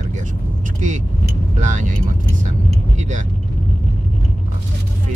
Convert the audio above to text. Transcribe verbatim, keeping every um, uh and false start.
Mérges kulcs ki, lányaimat viszem ide. A.